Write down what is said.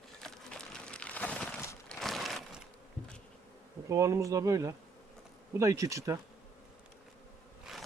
Bu kovanımız da böyle. Bu da iki çıta.